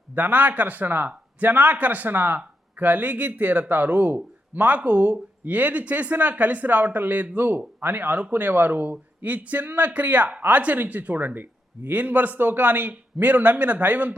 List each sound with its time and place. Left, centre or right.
0.1 s speech: right